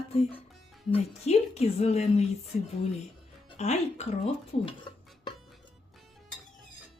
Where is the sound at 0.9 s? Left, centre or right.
Left.